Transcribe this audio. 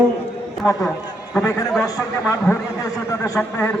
মতো। তবে এখানে দর্শক যে মাঠ ভরিয়ে দিয়েছে তাদের সন্দেহের।